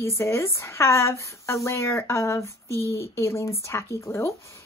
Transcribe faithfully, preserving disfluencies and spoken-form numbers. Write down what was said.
Pieces have a layer of the Aleene's Tacky Glue.